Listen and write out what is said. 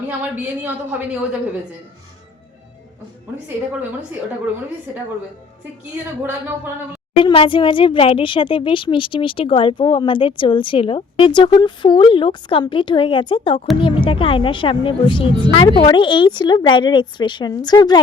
আমি আমার বিয়ে নিয়ে অত ভাবিনি, ও যা ভেবেছে। মনে হচ্ছে এটা করবে, মনে হচ্ছে ওটা করবে, মনে হচ্ছে সেটা করবে, সে কি যেন ঘোরানো ফোরানো। মাঝে মাঝে ব্রাইডের সাথে বেশ মিষ্টি মিষ্টি গল্প আমাদের চলছিল। যখন ফুল লুকস কমপ্লিট হয়ে গেছে, তখনই আমি তাকে আয়নার সামনে বসিয়েছি। আর পরে এই ছিল ব্রাইডের এক্সপ্রেশন। সো।